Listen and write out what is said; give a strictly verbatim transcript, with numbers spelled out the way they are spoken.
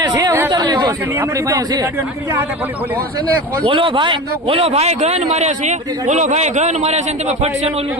છે, ઉતારી લીધો છે, આપણી પાસે છે. ઓલો ભાઈ, ઓલો ભાઈ ગન મારે છે, ઓલો ભાઈ ગન મારે છે ને તમે ફટશે ઓલું.